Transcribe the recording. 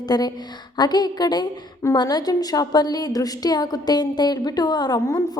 ಹಾಗೆ ಈ ಕಡೆ ಮನೋಜನ್ ಶಾಪಲ್ಲಿ ದೃಷ್ಟಿ ಆಗುತ್ತೆ ಅಂತ ಹೇಳ್ಬಿಟ್ಟು ಅವ್ರ ಅಮ್ಮನ.